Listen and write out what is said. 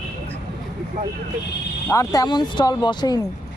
আর তেমন স্টল বসেইনি।